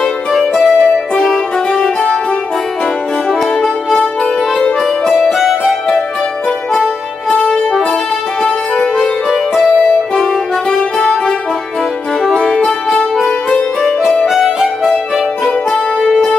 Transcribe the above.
(no speech)